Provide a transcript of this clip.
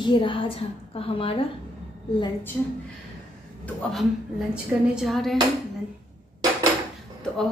ये रहा आज का हमारा लंच। तो अब हम लंच करने जा रहे हैं। लंच तो अब।